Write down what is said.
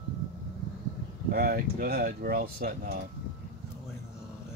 All right, go ahead. We're all set now. The wind's a little